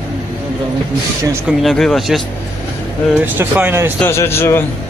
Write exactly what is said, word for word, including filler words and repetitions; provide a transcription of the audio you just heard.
Dobra, ciężko mi nagrywać jest. E, Jeszcze fajna jest ta rzecz, że